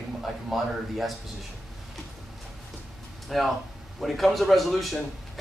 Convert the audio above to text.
I can monitor the S position. Now, when it comes to resolution,